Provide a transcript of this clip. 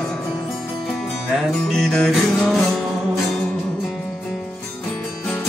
何になるの？